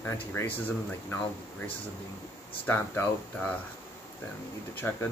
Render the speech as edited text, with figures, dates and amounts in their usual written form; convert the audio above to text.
Anti-racism, like, you know, racism being stamped out, then you need to check.